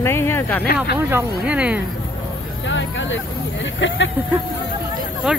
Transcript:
Neb thiab, tsam neb ho poob zoo thiab ne. Poob.